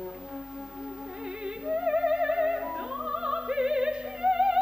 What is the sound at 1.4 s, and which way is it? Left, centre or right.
Music, right.